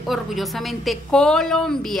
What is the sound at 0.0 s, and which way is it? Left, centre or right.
A woman's voice, centre.